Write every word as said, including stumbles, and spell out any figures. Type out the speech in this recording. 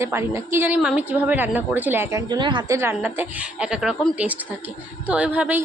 পারি না। কী জানি মামি কীভাবে রান্না করেছিল, এক একজনের হাতের রান্নাতে এক এক রকম টেস্ট থাকে। তো ওইভাবেই।